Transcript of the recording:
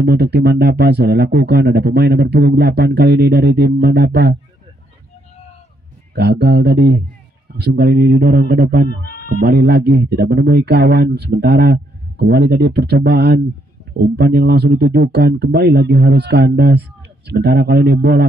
Untuk tim Mandapa sudah lakukan. Ada pemain nomor punggung 8 kali ini dari tim Mandapa. Gagal tadi. Langsung kali ini didorong ke depan. Kembali lagi tidak menemui kawan. Sementara kembali tadi percobaan umpan yang langsung ditujukan kembali lagi harus kandas. Sementara kali ini bola.